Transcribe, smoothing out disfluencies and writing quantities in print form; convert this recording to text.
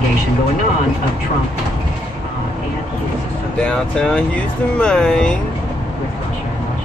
Going on of Trump and his Downtown Houston, Maine. With Russia.